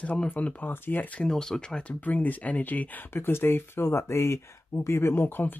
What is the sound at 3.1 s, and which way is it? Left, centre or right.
Speech, left.